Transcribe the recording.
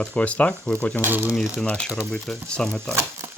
Ось так, ви потім зрозумієте, на що робити саме так.